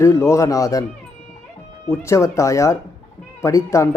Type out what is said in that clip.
Loganathan. உற்சவத்தாயார் படித்தாண்ட.